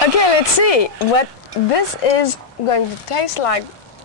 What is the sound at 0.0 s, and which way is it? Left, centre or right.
Speech, left.